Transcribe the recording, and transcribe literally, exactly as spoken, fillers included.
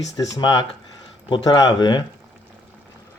Smak potrawy.